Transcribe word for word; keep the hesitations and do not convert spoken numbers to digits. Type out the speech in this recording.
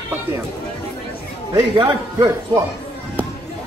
Back down. There you go. Good. Swap.